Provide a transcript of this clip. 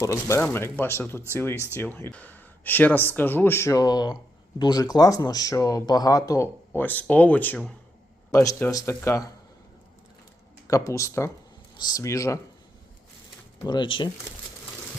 Розберемо, як бачите, тут цілий стіл. І ще раз скажу, що дуже класно, що багато ось овочів. Бачите, ось така капуста свіжа. До речі.